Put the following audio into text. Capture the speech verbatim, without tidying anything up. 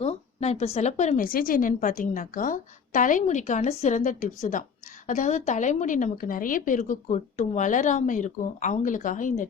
நான் இப்போ சொல்ல போகிற மெசேஜ் என்னன்னு பார்த்தீங்கன்னாக்கா, தலைமுடிக்கான சிறந்த டிப்ஸு தான். அதாவது தலைமுடி நமக்கு நிறைய பேருக்கு கொட்டும், வளராமல் இருக்கும். அவங்களுக்காக இந்த